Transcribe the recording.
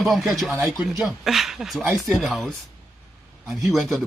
And catch you, and I couldn't jump. So I stayed in the house, and he went on the